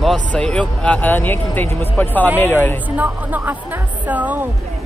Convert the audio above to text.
Nossa, a Aninha que entende música pode falar melhor, né? Não, não, afinação.